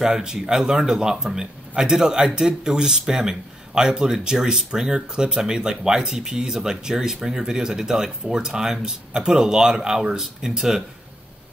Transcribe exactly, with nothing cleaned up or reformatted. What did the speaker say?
Strategy. I learned a lot from it. I did, I did, it was just spamming. I uploaded Jerry Springer clips. I made like Y T Ps of like Jerry Springer videos. I did that like four times. I put a lot of hours into